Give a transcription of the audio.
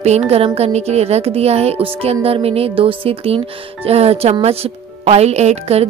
Pan गरम करने के लिए रख दिया है। उसके अंदर मैंने 2 से 3 चम्मच ऑयल ऐड कर।